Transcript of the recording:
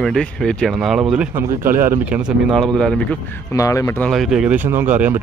വേണ്ടി വെയിറ്റ് ചെയ്യണം. നാളെ മുതൽ നമുക്ക് കളി ആരംഭിക്കുകയാണ്. സെമി നാളെ മുതൽ ആരംഭിക്കും. നാളെ മറ്റന്നാളായിട്ട് ഏകദേശം നമുക്ക് അറിയാൻ പറ്റും.